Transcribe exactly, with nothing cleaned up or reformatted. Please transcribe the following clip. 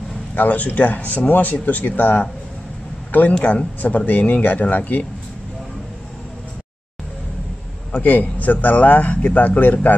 Kalau sudah semua situs kita cleankan seperti ini, nggak ada lagi. Oke, setelah kita clearkan.